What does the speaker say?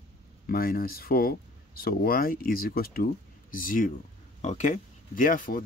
minus 4, so y is equals to 0. Okay, therefore